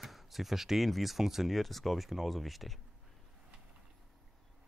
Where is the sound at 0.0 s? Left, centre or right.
Centre.